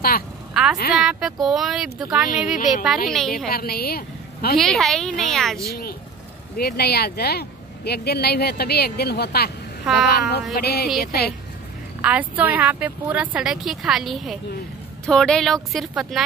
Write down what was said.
आज तो यहाँ पे कोई दुकान में भी व्यापार ही नहीं है, नहीं, भीड़ है ही नहीं आज। भीड़ नहीं आज, एक दिन नहीं हुए तभी एक दिन होता। हाँ, भगवान बहुत बड़े है, देते। आज तो यहाँ पे पूरा सड़क ही खाली है, थोड़े लोग सिर्फ उतना।